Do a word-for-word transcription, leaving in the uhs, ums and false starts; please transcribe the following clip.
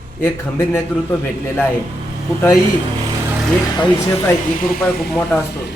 एक खंबीर नेतृत्व भेटलेलं आहे. कुठंही एक पैशाचा एक रुपया खूप मोठा असतो.